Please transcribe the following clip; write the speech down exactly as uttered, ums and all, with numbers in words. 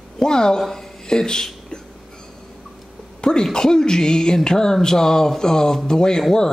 While it's pretty kludgy in terms of, of the way it works,